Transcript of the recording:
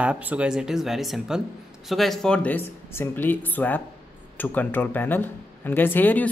App. So guys, it is very simple. So guys, for this, simply swap to control panel, and guys, here you